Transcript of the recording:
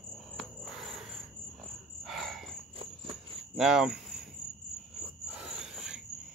Now,